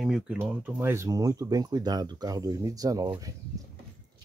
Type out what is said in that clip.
Mil quilômetros, mas muito bem cuidado. Carro 2019.